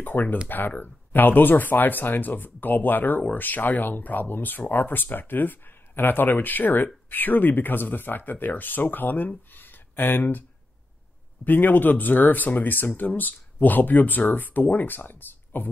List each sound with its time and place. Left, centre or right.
0.0 s speech: left
9.5 s a sound: left
11.4 s speech: left